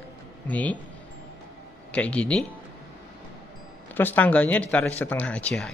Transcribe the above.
Nih, kayak gini. Terus tanggalnya ditarik setengah aja.